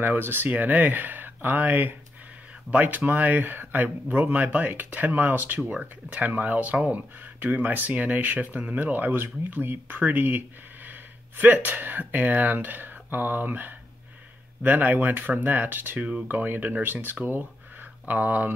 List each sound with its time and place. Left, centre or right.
0.0 s speech: right
5.7 s speech: right